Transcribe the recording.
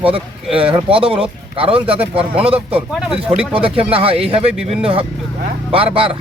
পদ অবরোধ, কারণ যাতে বন দপ্তর যদি সঠিক পদক্ষেপ না হয়, এইভাবে বিভিন্ন বারবার।